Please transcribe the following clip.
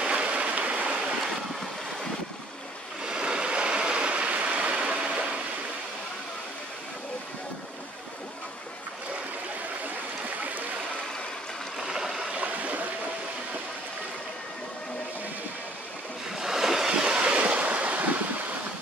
(no speech)